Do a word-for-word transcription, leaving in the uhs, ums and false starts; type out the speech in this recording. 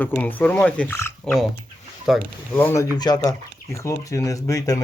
Такому форматі. О, так, головне, дівчата і хлопці, не збийте.